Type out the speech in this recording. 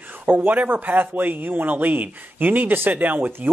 or whatever pathway you want to lead. You need to sit down with your